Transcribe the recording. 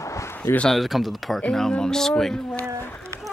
You decided to come to the park now. I'm on a swing.